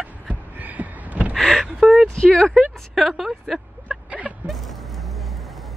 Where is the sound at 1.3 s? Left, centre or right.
Centre.